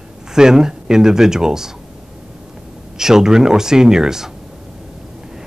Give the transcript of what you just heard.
Thin individuals, children or seniors.